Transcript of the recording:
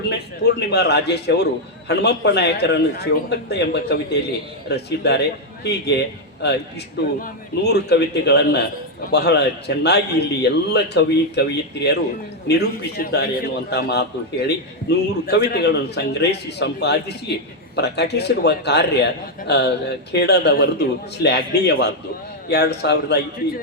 ಪೂರ್ಣಿಮಾ ರಾಜೇಶ್ ಅವರು ಹನುಮಪ್ಪ ನಾಯಕರನ್ನು ಶಿವಭಕ್ತ ಎಂಬ ಕವಿತೆಯಲ್ಲಿ ರಚಿಸಿದ್ದಾರೆ. ಹೀಗೆ ಇಷ್ಟು 100 ಕವಿತೆಗಳನ್ನು ಬಹಳ ಚೆನ್ನಾಗಿ ಇಲ್ಲಿ ಎಲ್ಲ ಕವಿ ಕವಿಯತ್ರಿಯರು ನಿರೂಪಿಸಿದ್ದಾರೆ ಎನ್ನುವಂಥ ಮಾತು ಹೇಳಿ, 100 ಕವಿತೆಗಳನ್ನು ಸಂಗ್ರಹಿಸಿ ಸಂಪಾದಿಸಿ ಪ್ರಕಟಿಸಿರುವ ಕಾರ್ಯ ಖೇಡದವರದು ಶ್ಲಾಘನೀಯವಾದ್ದು. 2000.